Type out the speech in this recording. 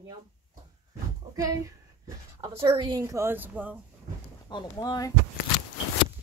Yum. Okay. I was hurrying because, well, I don't know why.